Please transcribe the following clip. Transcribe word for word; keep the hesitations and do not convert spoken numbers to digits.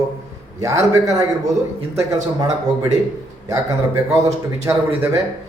ಯಾರು ಬೇಕಾರಾಗಿರ್ಬೋದು, ಇಂಥ ಕೆಲಸ ಮಾಡೋಕ್ಕೆ ಹೋಗಬೇಡಿ. ಯಾಕಂದ್ರೆ ಬೇಕಾದಷ್ಟು ವಿಚಾರಗಳಿದ್ದಾವೆ.